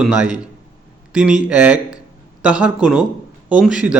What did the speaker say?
নাই। তিনি এক, তাহার কোনো অংশীদার।